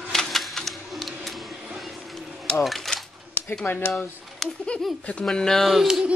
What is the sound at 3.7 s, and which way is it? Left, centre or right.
Speech, left.